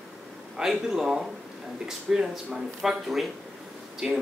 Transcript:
I belong and experience manufacturing.